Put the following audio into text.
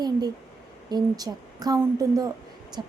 ఎంచక్కా ఉంటుందో.